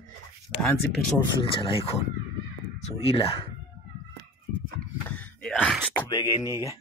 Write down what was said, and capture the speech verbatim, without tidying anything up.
Nansi i-petrol filter la ikhona, so ila. Ya, siqhubekeni-ke.